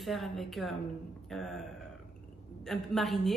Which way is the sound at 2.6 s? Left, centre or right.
Centre.